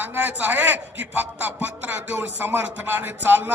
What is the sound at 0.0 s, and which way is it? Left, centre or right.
A man's voice, right.